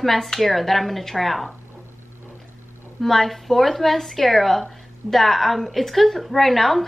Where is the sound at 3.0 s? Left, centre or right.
Centre.